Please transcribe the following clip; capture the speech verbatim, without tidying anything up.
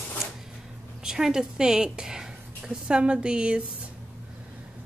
I'm trying to think, 'cause some of these